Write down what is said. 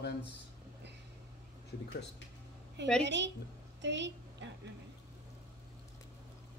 Ends should be crisp. Ready? Ready? Three. Oh, no.